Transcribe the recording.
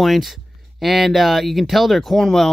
Points, and you can tell they're Cornwell.